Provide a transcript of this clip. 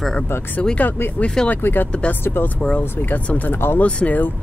For our buck. So we feel like we got the best of both worlds. We got something almost new.